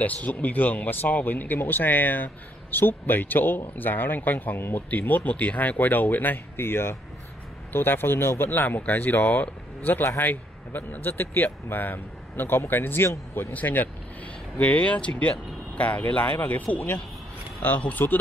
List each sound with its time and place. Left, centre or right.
0.0 s speech: left
4.9 s speech: left